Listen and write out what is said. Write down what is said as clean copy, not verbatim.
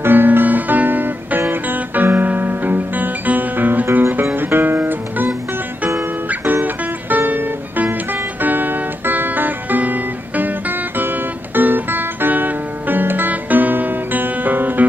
(no speech)